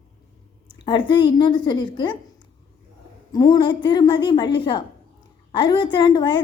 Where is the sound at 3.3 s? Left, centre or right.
Centre.